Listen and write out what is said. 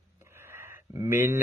من.